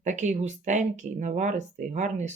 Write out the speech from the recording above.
Такий густенький, наваристий, гарний.